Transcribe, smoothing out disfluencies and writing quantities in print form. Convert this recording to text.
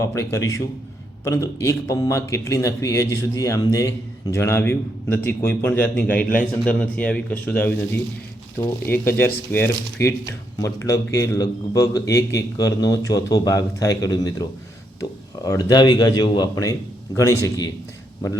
આપણે કરીશું, પરંતુ એક પંપમાં કેટલી નાખવી એ હજી સુધી અમને જણાવ્યું નથી. કોઈ પણ જાતની ગાઈડલાઇન્સ અંદર નથી આવી, કશું જ આવ્યું નથી. તો 1000 સ્ક્વેર ફીટ મતલબ કે લગભગ 1 એકરનો ચોથો ભાગ થાય ખેડૂત મિત્રો. તો અડધા વીઘા જેવું આપણે ગણી શકીએ. મતલબ.